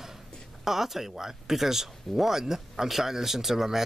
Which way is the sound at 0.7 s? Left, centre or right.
Centre.